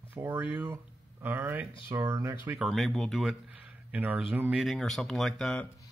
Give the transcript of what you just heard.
for you. All right, so next week, or maybe we'll do it in our Zoom meeting or something like that.